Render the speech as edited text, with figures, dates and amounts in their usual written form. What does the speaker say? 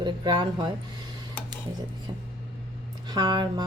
করে গ্রান হয়। এই যে দেখেন হাড়।